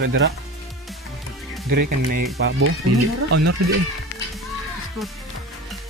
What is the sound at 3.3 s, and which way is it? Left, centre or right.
Speech, right.